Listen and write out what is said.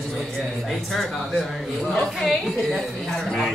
Yeah, they turned out there. Okay. Yeah, Man.